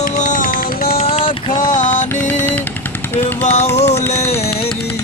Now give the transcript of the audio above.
মালা খানি বাউলের।